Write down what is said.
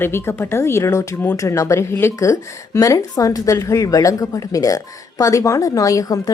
அறிவிக்கப்பட்ட 203 நபர்களுக்கு மரண சான்றிதழ்கள் வழங்கப்படும் என பதிவாளர் நாயகம்.